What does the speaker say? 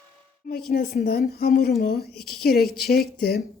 Makinesinden hamurumu iki kere çektim.